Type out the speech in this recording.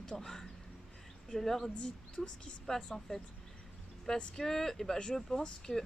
Le temps. Je leur dis tout ce qui se passe en fait. Parce que je pense que